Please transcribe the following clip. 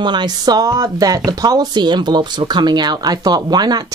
When I saw that the policy envelopes were coming out, I thought, why not